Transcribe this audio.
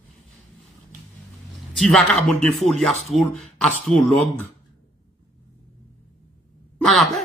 Ti vakabon gen foli astrològ. M pa ka pè.